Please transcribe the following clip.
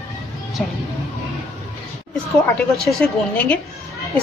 चलिए इसको आटे को अच्छे से गूंद लेंगे।